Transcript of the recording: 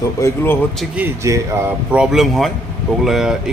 তো এগুলো হচ্ছে কি যে প্রবলেম হয়, ওগুলো।